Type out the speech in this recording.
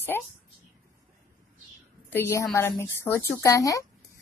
तो ये हमारा मिक्स हो चुका है।